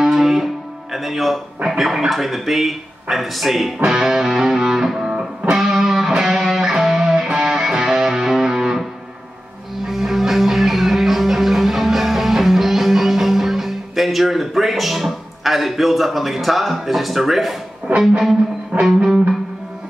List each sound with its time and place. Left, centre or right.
0.0 s music: centre
1.7 s a man's voice: centre
3.8 s music: right
4.1 s music: centre
9.8 s music: centre
17.9 s music: right
18.9 s music: centre